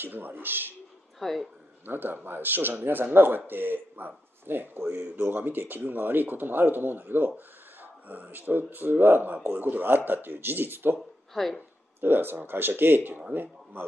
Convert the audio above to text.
気分悪いし。はい。あとはまあ視聴者の皆さんがこうやって、まあね、こういう動画見て気分が悪いこともあると思うんだけど、一つはまあこういうことがあったっていう事実と、はい。ただその会社経営っていうのはね、まあ、